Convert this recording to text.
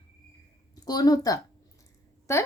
कोण होता? तर